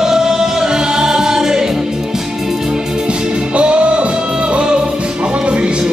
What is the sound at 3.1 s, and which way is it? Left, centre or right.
Music, right.